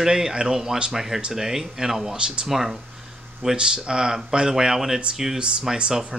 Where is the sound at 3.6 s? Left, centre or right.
Centre.